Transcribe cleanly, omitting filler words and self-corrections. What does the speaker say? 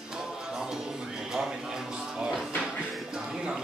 Imamo tu med nogami eno stvar. Ko mi.